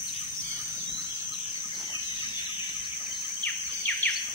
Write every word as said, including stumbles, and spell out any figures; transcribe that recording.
(no speech)